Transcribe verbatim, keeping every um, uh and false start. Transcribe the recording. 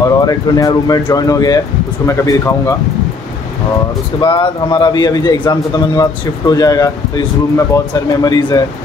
और और एक तो नया रूममेट ज्वाइन हो गया है, उसको मैं कभी दिखाऊंगा। और उसके बाद हमारा भी अभी एग्ज़ाम खत्म होने के बाद शिफ्ट हो जाएगा, तो इस रूम में बहुत सारी मेमोरीज़ है।